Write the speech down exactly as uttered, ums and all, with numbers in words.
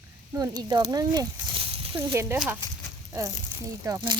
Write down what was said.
นู่นอีกดอกนึงนี่ เพิ่งเห็นด้วยค่ะ เออ นี่อีกดอกนึง